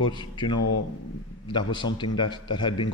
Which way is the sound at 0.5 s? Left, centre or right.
Left.